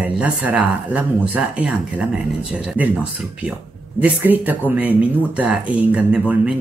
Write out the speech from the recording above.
Sarà la musa e anche la manager del nostro Pio. Descritta come minuta e ingannevolmente